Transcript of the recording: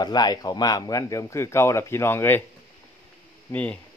ลายเข้ามาเหมือนเดิมคือเก่าละพี่น้องเอ้ย นี่